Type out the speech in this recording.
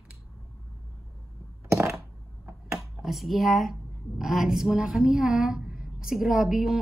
Ah, sige ha. Alis muna kami ha. Kasi grabe yung